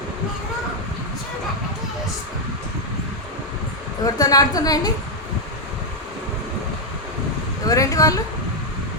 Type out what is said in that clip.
ఎవరితో ఆడుతున్నారండి? ఎవరండి వాళ్ళు?